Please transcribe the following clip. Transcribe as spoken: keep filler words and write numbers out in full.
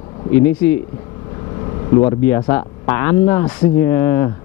Ini sih luar biasa panasnya.